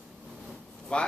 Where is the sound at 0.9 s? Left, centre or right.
Centre.